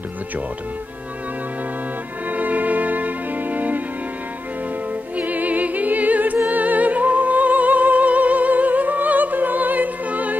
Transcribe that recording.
Of the Jordan. He healed them all, the blind.